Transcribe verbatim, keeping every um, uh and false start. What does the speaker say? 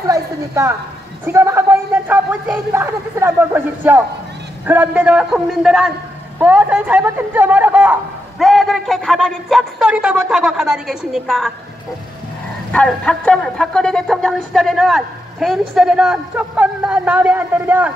수가 있습니까? 지금 하고 있는 저 문재인이가 하는 짓을 한번 보십시오. 그런데도 국민들은 무엇을 잘못했는지 모르고 왜 그렇게 가만히 짝소리도 못하고 가만히 계십니까? 박정, 박근혜 대통령 시절에는, 재임 시절에는 조금만 마음에 안 들면.